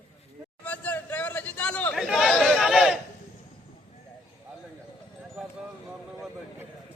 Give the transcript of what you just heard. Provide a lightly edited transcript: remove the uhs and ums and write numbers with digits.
డ్రైవర్ల జీతాలు.